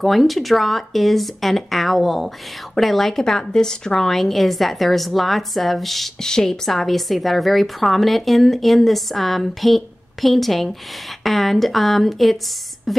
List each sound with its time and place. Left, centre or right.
0.0 s speech: centre
6.2 s speech: centre
12.9 s a sound: centre